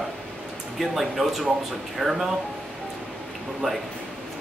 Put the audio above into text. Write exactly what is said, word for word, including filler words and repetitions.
I'm getting like notes of almost like caramel, but like